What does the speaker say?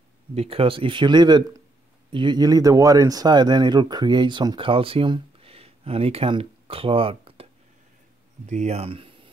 Because if you leave it, you leave the water inside, then it'll create some calcium and it can clog the